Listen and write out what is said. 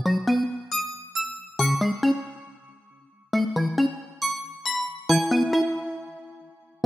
(no speech)